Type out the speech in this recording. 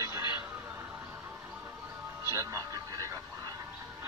Share market गिरेगा पूरा।